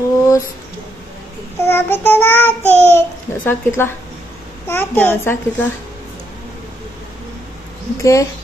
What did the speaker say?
Terus. Kenapa sakit? Nggak sakit lah. Sakit. Jangan sakit lah. Oke.